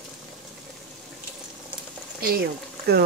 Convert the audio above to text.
There you go.